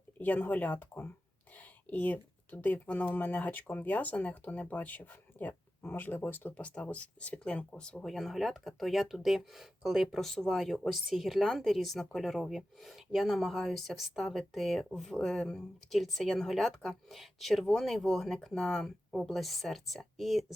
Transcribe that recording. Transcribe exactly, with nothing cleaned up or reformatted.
янголятко. І туди воно у мене гачком в'язане, хто не бачив, я, можливо, ось тут поставлю світлинку свого янголятка, то я туди, коли просуваю ось ці гірлянди різнокольорові, я намагаюся вставити в, в тільце янголятка червоний вогник на область серця і